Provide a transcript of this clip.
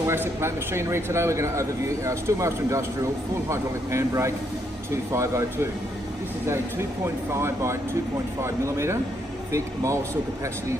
Asset Plant Machinery. Today we're going to overview our Steelmaster Industrial full hydraulic handbrake 2502. This is a 2.5 by 2.5 millimeter thick mild steel capacity